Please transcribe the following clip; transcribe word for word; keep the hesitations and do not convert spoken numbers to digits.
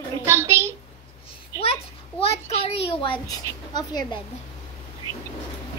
Or something. What what color you want of your bed?